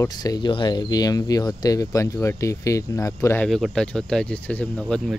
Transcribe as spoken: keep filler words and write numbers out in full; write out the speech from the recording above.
से जो है V M V होते हुए पंचवटी, फिर नागपुर हाईवे को टच होता है, जिससे सिर्फ नब्बे।